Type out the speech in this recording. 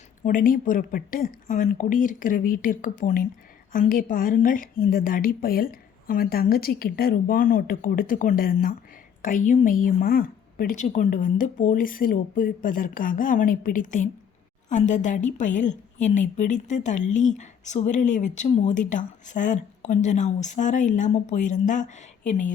உடனே புறப்பட்டு அவன் குடியிருக்கிற வீட்டிற்குப் போனேன். அங்கே பாருங்கள், இந்த தடிப்பயல் அவன் தங்கச்சிக்கிட்ட ருபா நோட்டு கொடுத்து கொண்டிருந்தான். கையும் மெய்யுமா பிடிச்சு கொண்டு வந்து போலீசில் ஒப்புவிப்பதற்காக அவனை பிடித்தேன். அந்த தடிப்பயல் என்னை பிடித்து தள்ளி சுவரிலே வச்சு மோதிட்டான். சார், கொஞ்சம் நான் உஷாரா இல்லாமல் போயிருந்தா என்னை.